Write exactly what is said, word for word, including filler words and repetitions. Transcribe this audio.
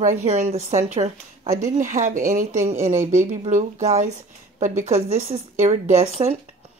Right here in the center, I didn't have anything in a baby blue, guys, but because this is iridescent,